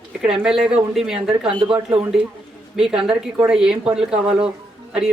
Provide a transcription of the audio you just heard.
ఇక్కడ ఎమ్మెల్యేగా ఉండి మీ అందరికీ అందుబాటులో ఉండి మీకు అందరికీ కూడా ఏం పనులు కావాలో మరి.